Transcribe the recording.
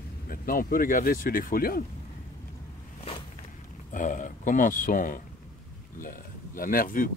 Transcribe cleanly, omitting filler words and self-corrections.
Maintenant, on peut regarder sur les folioles. Comment sont la nervure.